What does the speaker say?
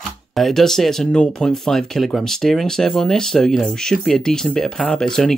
It does say it's a 0.5 kilogram steering servo on this, so, you know, should be a decent bit of power, but it's only